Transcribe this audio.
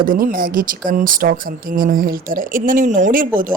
ಇದೀನಿ. Maggi chicken stock something ಏನೋ ಹೇಳ್ತಾರೆ. ಇದನ್ನ ನೀವು ನೋಡಿರ್ಬೋದು.